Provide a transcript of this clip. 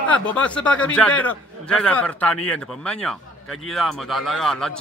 Ah, boh, basta paga 20 euro. Non c'è da portare niente per mangiare, che gli diamo dalla galla.